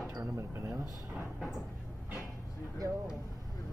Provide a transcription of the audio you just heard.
Tournament bananas. No.